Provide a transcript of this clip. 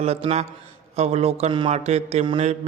હાલતના અવલોકન માટે તેમણે.